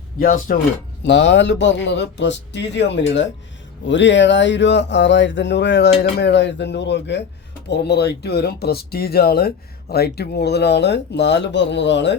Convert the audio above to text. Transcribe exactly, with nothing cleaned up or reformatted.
Gas stove നാല് burner prestige കമ്പനിയുടെ ഒരു ഏഴായിരം ആറായിരത്തി അഞ്ഞൂറ് ഏഴായിരം ഏഴായിരത്തി അഞ്ഞൂറൊക്കെ പുറമെ റേറ്റ് വരും. പ്രസ്റ്റീജാണ്, റേറ്റ് കൂടുതലാണ്. നാല് ബർണറാണ്.